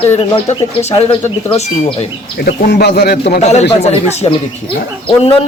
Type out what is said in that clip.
9টা থেকে 9:30টার ভিতরে শুরু হয়। এটা কোন বাজারে তোমার কাছে বেশি দালাল বাজারে বেশি আমি দেখি। অন্য।